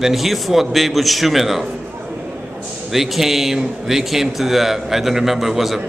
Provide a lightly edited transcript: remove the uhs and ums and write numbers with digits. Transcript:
Then he fought Beibut Shumenov. They came to the, I don't remember, it was a